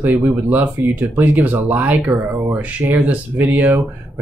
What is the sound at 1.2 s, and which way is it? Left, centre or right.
Speech, right.